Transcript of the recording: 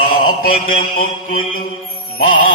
ఆపద మొక్కులు మా.